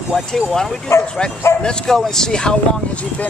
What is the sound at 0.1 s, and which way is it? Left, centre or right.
Speech, centre.